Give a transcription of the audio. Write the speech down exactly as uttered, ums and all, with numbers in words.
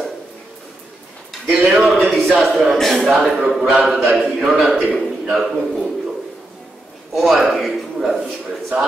Dell'enorme disastro ambientale procurato da chi non ha tenuto in alcun conto o addirittura disprezzato.